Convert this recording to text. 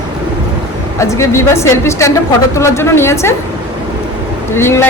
আজকে বিবা সেলফি স্ট্যান্ডে ফটো তোলার জন্য নিয়েছে, রিং।